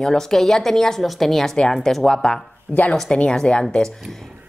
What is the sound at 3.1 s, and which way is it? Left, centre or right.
Speech, centre.